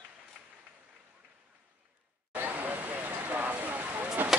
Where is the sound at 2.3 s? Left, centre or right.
Right.